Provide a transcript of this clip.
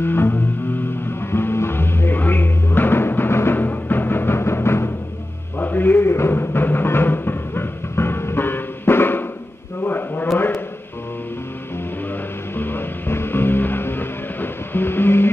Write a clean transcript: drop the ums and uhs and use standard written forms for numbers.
Hey, what do you? So what, more noise?